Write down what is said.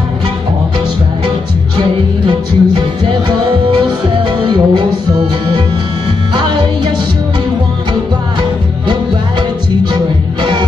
On this gravity train, and to the devil sell your soul. Are you sure you want to ride the gravity train?